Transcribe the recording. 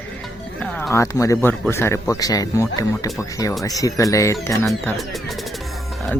आतमध्ये भरपूर सारे पक्षी आहेत, मोठे मोठे पक्षी आहे बघा, शिकल आहेत. त्यानंतर.